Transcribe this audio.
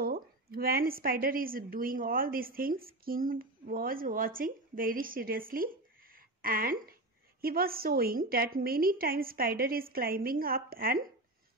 When spider is doing all these things, king was watching very seriously, and he was showing that many times spider is climbing up and